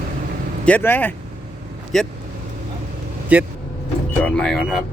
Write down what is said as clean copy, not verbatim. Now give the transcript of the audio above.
เจ็ดไหม เจ็ด เจ็ด จอดใหม่ก่อนครับ